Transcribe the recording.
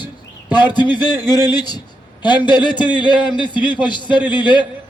Partimize yönelik hem devlet eliyle hem de sivil faşistler eliyle.